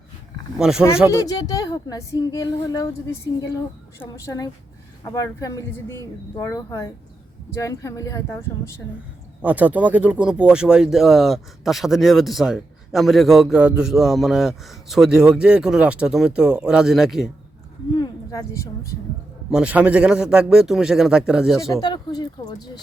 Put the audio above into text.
মানে ছোট ফ্যামিলি যেটাই হোক না, সিঙ্গেল হলেও যদি সিঙ্গেল হোক সমস্যা নেই, আবার ফ্যামিলি যদি বড় হয়, জয়েন্ট ফ্যামিলি হয় তাও সমস্যা নেই। আচ্ছা, তোমাকে যদি কোনো প্রবাসী ভাই তার সাথে নিয়ে যেতে চায়, আমেরিকা হোক, মানে সৌদি হোক, যে কোনো রাষ্ট্রে, তুমি তো রাজি নাকি? হুম, রাজি, সমস্যা নেই। মানে স্বামী যেখানে থাকবে তুমি সেখানে থাকতে রাজি আছো? সেটা তো আরো খুশির খবর যে।